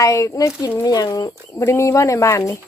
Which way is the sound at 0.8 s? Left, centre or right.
Left.